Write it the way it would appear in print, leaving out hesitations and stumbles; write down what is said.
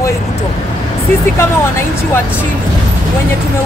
Ruto. Sisi kama wananchi wa chini wenye tume